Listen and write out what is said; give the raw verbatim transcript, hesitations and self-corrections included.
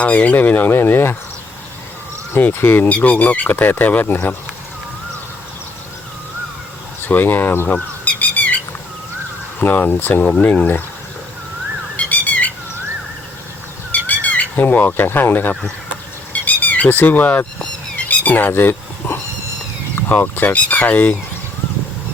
เอาเองได้พี่น้องได้เนี่ย นี่คือลูกนกกระแตแต้แวดนะครับ สวยงามครับ นอนสงบนิ่งเลย ยังบอกจากห้างนะครับ รู้สึกว่า น่าจะ ออกจากไข่